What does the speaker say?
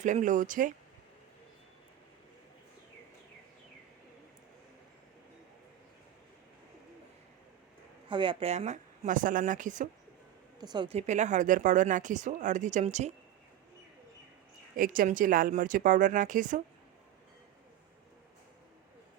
Flame લો છે. હવે આપણે આમાં મસાલા નાખીશું. તો સૌથી પહેલાં હળદર પાવડર નાખીશું અડધી ચમચી, 1 ચમચી લાલ મરચું પાવડર નાખીશું.